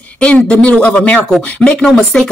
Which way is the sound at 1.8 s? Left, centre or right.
Centre.